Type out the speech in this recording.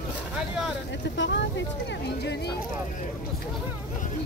اتفاقا بهت می‌گم اینجوری.